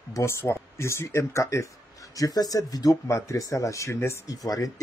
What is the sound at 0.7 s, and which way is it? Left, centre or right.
Speech, left.